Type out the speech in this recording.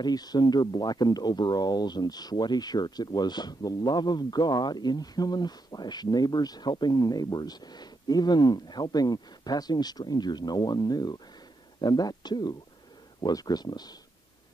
Cinder-blackened overalls and sweaty shirts. It was the love of God in human flesh, neighbors helping neighbors, even helping passing strangers no one knew. And that, too, was Christmas.